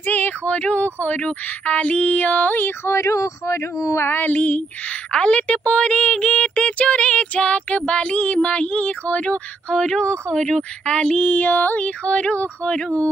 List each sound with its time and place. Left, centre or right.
0.0 s a sound: left
0.5 s speech: left
2.8 s speech: left
4.0 s music: left
5.1 s speech: left
11.2 s music: left
12.0 s speech: left